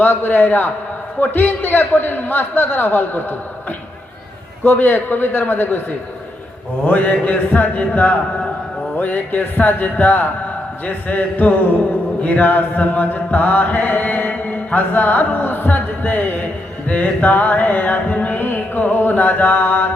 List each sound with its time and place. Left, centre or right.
0.0 s music: left
1.2 s a man's voice: left
4.6 s music: left
6.8 s music: left